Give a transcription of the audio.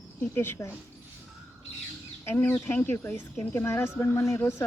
હિતેશભાઈ, એમને હું thank you કહીશ, કેમ કે મારા હસબન્ડ મને રોજ.